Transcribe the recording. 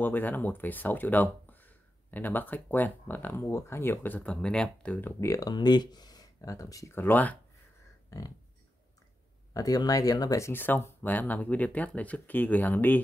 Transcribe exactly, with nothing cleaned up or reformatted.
Mua với giá là một phẩy sáu triệu đồng. Đấy là bác khách quen, bác đã mua khá nhiều cái sản phẩm bên em, từ độc địa, âm ni, à, thậm chí cả loa. Đấy. À, thì hôm nay thì em đã vệ sinh xong và em làm cái video test để trước khi gửi hàng đi.